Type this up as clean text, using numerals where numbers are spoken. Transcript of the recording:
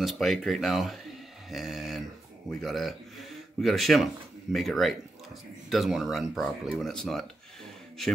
This bike right now, and we gotta shim him, make it right. It doesn't want to run properly when it's not.